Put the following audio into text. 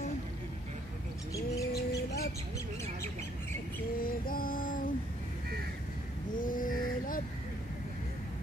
Tail up. Tail down. Tail up.